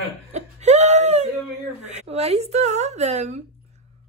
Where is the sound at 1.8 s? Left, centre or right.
Centre.